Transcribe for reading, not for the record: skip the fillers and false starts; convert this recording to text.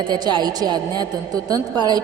त्याच्या आईची आज्ञा तंतोतंत पाळायची.